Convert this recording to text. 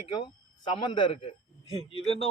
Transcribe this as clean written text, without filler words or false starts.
சம்மந்தம் இருக்கு. இது என்ன?